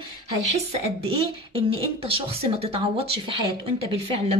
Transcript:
هيحس قد إيه ان انت شخص ما تتعوضش في حياته. انت بالفعل.